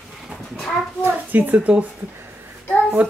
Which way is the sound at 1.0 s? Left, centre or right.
Right.